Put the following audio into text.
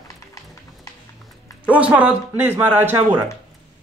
Ott marad! Nézd már rá a csávóra!